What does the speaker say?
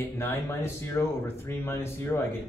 9 minus 0 over 3 minus 0, I get